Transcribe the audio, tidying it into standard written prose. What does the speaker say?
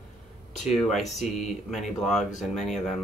Two, I see many blogs and many of them